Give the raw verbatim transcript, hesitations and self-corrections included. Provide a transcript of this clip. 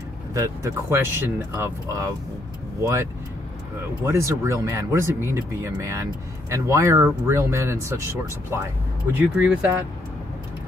The, the question of uh, what, uh, what is a real man? What does it mean to be a man? And why are real men in such short supply? Would you agree with that?